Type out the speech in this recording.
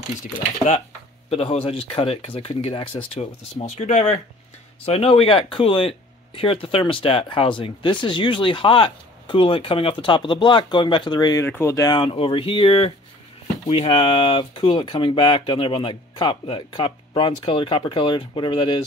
Piece to get off that bit of hose. I just cut it because I couldn't get access to it with a small screwdriver. So I know we got coolant here at the thermostat housing. This is usually hot coolant coming off the top of the block, going back to the radiator to cool down. Over here, we have coolant coming back down there on that bronze colored, copper colored, whatever that is.